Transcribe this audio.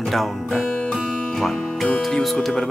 Down 1 2 3 use করতে পারবে।